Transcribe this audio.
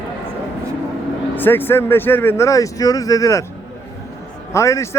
85'er bin lira istiyoruz dediler. Hayırlı işler.